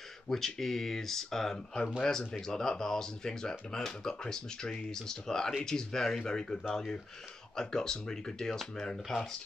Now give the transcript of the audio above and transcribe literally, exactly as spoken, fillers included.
which is um, homewares and things like that, vases and things. At the moment they've got Christmas trees and stuff like that, and it is very, very good value. I've got some really good deals from there in the past.